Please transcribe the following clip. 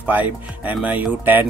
5, MIUI 10।